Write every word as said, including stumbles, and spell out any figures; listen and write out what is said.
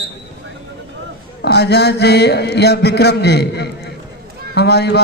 आजाद जी या विक्रम जी हमारी बात।